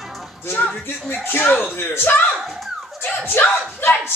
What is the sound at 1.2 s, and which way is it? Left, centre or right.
Speech, left.